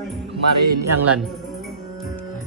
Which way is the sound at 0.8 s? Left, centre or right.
Right.